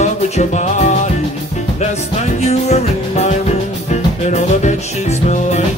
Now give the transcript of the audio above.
With your body. Last night you were in my room, and all the bed sheets smell like.